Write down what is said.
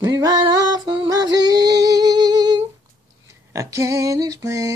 Me right off of my feet. I can't explain.